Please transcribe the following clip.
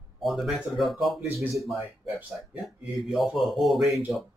On themathtrader.com, please visit my website. Yeah, we offer a whole range of